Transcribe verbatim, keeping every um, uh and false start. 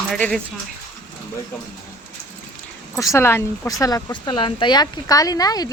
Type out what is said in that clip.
ನಡೀರಿ ಸುಮ್ಮನೆ. ಕೊಡ್ಸಲ್ಲ ನೀನು, ಕೊಡ್ಸಲ್ಲ ಕೊಡ್ಸಲ್ಲ ಅಂತ ಯಾಕೆ? ಖಾಲಿನಾ?